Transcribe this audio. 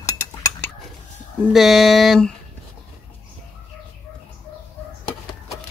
And then,